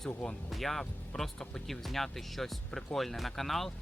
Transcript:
Цю гонку. Я просто хотів зняти щось прикольне на канал.